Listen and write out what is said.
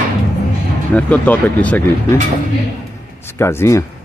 Né? Ficou top aqui isso aqui, né? Essa casinha.